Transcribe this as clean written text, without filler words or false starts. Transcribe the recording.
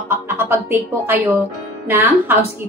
Nakapag-take po kayo ng housekeeping.